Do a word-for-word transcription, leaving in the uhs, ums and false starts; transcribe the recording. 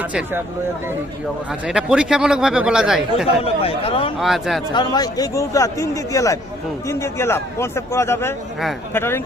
দিচ্ছেন। আচ্ছা, এটা পরীক্ষামূলক ভাবে বলা যায়। পরীক্ষামূলক ভাই, কারণ আচ্ছা আচ্ছা কারণ ভাই, এই গরুটা তিন দিক দিয়ে লাভ, হুম। তিন দিক দিয়ে লাভ, কনসেপ্ট করা যাবে, হ্যাঁ। ফ্যাটারিং।